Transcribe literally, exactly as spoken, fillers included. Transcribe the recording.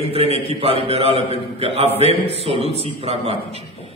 Intre în echipa liberală pentru că avem soluții pragmatice.